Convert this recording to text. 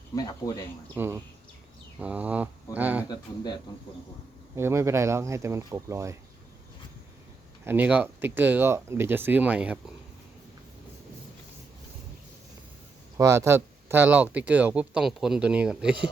ไม่เอาโป้แดงมา อืมอ๋อ โป้แดงมันจะทนแดดทนฝนกว่า เออไม่เป็นไรแล้วให้แต่มันกบรอย อันนี้ก็ติ๊กเกอร์ก็เดี๋ยวจะซื้อใหม่ครับ เพราะว่าถ้าลอกติ๊กเกอร์ออกปุ๊บต้องพ้นตัวนี้ก่อนเอ้ย